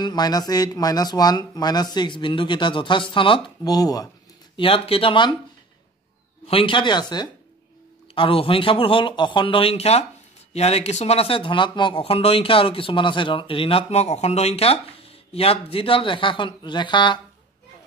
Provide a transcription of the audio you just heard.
-8, -1, -6 বিন্দুকেইটা যথাস্থানত বহুওৱা। ইয়াত কেইটামান সংখ্যা দিয়া আছে আৰু সংখ্যাবোৰ হ'ল অখণ্ড সংখ্যা। ইয়াৰে কিছুমান আছে ধনাত্মক অখণ্ড সংখ্যা আৰু কিছুমান আছে ঋণাত্মক অখণ্ড সংখ্যা। ইয়াত যিডাল ৰেখা।